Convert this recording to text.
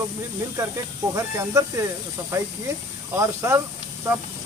मिल करके पोखर के अंदर से सफाई किए और सर सब।